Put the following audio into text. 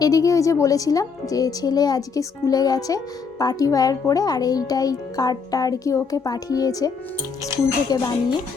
এদিকে ওই যে বলেছিলাম যে ছেলে আজকে স্কুলে গেছে পার্টি ওয়্যার পরে, আর এইটাই কার্ডটা আর কি ওকে পাঠিয়েছে স্কুল থেকে বানিয়ে।